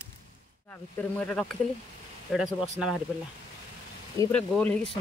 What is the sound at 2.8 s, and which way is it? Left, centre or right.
Speech, centre.